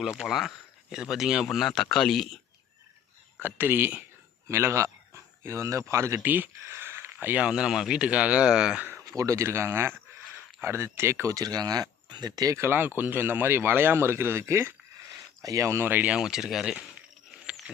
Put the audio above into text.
உள்ள போகலாம். இது பார்த்திங்க அப்படின்னா தக்காளி, கத்திரி, மிளகாய். இது வந்து பாரு கட்டி ஐயா வந்து நம்ம வீட்டுக்காக போட்டு வச்சுருக்காங்க. அடுத்து தேக்கு வச்சுருக்காங்க. இந்த தேக்கெல்லாம் கொஞ்சம் இந்த மாதிரி வளையாமல் இருக்கிறதுக்கு ஐயா இன்னொரு ஐடியாவும் வச்சுருக்காரு.